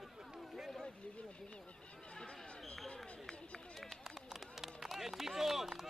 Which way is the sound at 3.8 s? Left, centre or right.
Centre.